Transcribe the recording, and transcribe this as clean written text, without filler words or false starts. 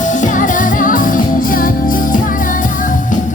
ชาดาดาชาชาชาดาดา.